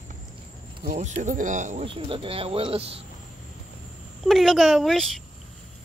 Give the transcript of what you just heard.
What you looking at? What you looking at, Willis? What you looking at, Willis?